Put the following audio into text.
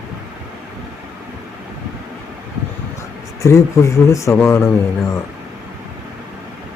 స్త్రీ పురుషులు సమానమేనా?